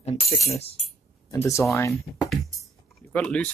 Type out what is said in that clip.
and thickness and design. You've got loose